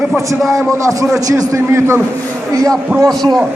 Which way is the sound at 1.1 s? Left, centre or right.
Right.